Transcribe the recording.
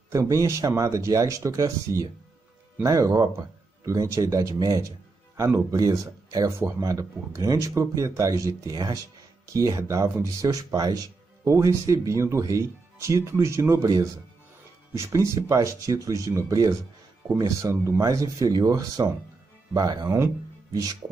Também é chamada de aristocracia. Na Europa, durante a Idade Média, a nobreza era formada por grandes proprietários de terras que herdavam de seus pais ou recebiam do rei títulos de nobreza. Os principais títulos de nobreza, começando do mais inferior, são barão, visconde.